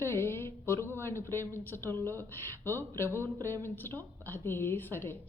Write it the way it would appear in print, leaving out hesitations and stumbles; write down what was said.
అంటే పొరుగువాడిని ప్రేమించటంలో ప్రభువుని ప్రేమించటం అది సరే.